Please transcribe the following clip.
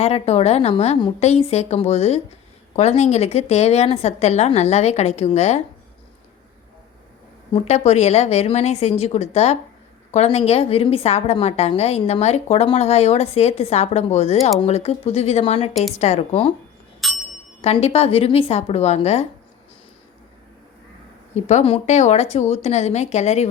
கேரட்டோட நம்ம முட்டையும் சேர்க்கும்போது குழந்தைங்களுக்கு தேவையான சத்தெல்லாம் நல்லாவே கிடைக்குங்க. முட்டை பொரியலை வெறுமனே செஞ்சு கொடுத்தா குழந்தைங்க விரும்பி சாப்பிட மாட்டாங்க. இந்த மாதிரி குடமிளகாயோடு சேர்த்து சாப்பிடும்போது அவங்களுக்கு புதுவிதமான டேஸ்ட்டாக இருக்கும். கண்டிப்பாக விரும்பி சாப்பிடுவாங்க. இப்போ முட்டையை உடச்சி ஊற்றுனதுமே கிளறி.